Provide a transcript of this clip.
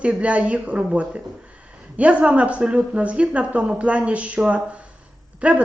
Для їх роботи. Я з вами абсолютно згідна в тому плані, що треба.